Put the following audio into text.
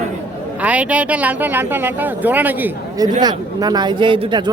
আর এটা এটা লালটা লালটা লালটা জোড়া নাকি এই দুটা? না না, এই যে এই দুটা।